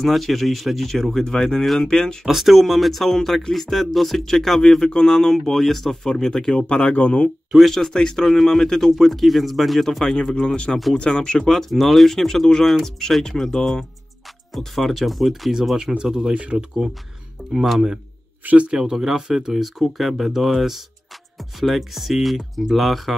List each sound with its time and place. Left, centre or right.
0.0 s speech: centre
2.2 s speech: centre
7.0 s speech: left
7.7 s speech: centre
10.1 s speech: centre
16.3 s speech: right
17.4 s a sound: centre
18.4 s speech: right
18.7 s speech: centre